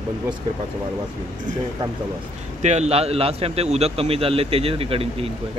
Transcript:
बंदोबस्त करपाचो वालवास बीन तें काम चालू आसा. ते लास्ट टायम ते उदक कमी जाल्ले तेजेच रिगार्डींग ती इन्क्वायरी.